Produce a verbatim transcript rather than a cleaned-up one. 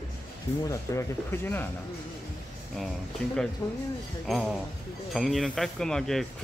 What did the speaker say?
규모 자체가 그렇게 크지는 않아. 음, 음, 어, 지금까지 정리는 잘 된 것 어, 같은데. 정리는 깔끔하게.